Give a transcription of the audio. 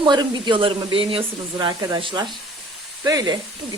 Umarım videolarımı beğeniyorsunuzdur arkadaşlar. Böyle bugün.